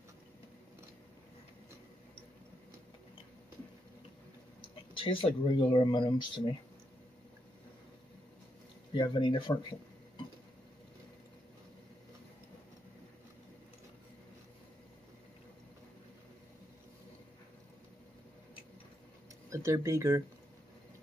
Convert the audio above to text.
Tastes like regular M&M's to me. Do you have any different? But they're bigger.